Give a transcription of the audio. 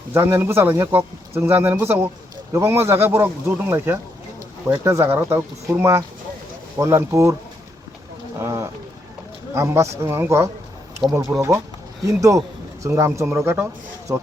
Janjani bwsalaina kok, chwng janjani bwsao kwbangma jaga borok jut wnglaikha, koyekta jaga rok tabuk Surma, Kalyanpur, Ambas, wngkha Kamalpur rogo, kintu chwng Ramchandra Ghat o.